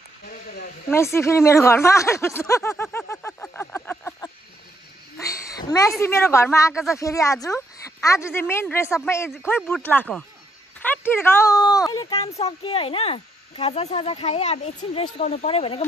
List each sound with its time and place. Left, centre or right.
0.8 s speech: centre
5.6 s speech: centre
6.7 s speech: centre
7.0 s speech: centre